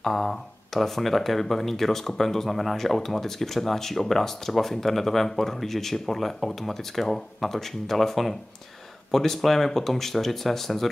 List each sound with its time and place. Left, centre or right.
0.0 s speech: centre